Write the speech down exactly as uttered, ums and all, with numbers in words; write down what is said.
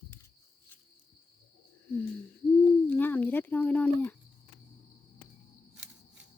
อืมงามอยู่ได้อพี่น้องพี่น้องนี่นะ